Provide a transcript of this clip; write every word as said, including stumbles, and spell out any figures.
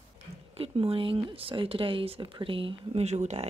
Good morning. So today's a pretty miserable day.